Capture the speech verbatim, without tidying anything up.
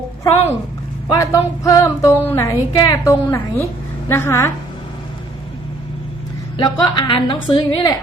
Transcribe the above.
พร่องว่าต้องเพิ่มตรงไหนแก้ตรงไหนนะคะ แล้วก็อ่านหนังสืออยู่นี่แหละ